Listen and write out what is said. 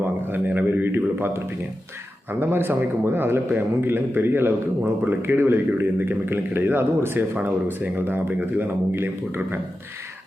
அது நிறைய பேர் யூடியூப்பில் பார்த்துருப்பீங்க. அந்த மாதிரி சமைக்கும்போது அதில் இப்போ மூங்கிலேருந்து பெரிய அளவுக்கு உணவுப் பொருளை கேடு விளைவிக்கக்கூடிய எந்த கெமிக்கலும் கிடையாது. அதுவும் ஒரு சேஃபான ஒரு விஷயங்கள் தான் அப்படிங்கிறதுக்கு தான் நான் மூங்கிலையும் போட்டிருப்பேன்.